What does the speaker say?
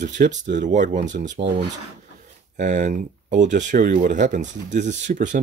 Of chips, the white ones and the small ones, and I will just show you what happens. This is super simple.